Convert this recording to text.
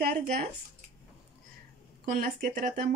Cargas con las que tratamos.